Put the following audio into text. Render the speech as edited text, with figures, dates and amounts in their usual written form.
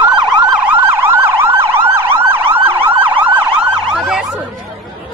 Sadeessun.